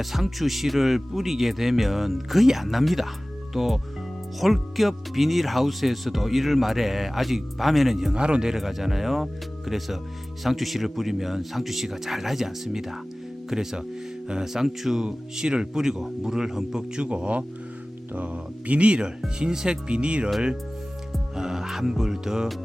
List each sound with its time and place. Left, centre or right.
0.0 s speech: centre
8.1 s speech: centre
17.1 s speech: right
21.3 s speech: centre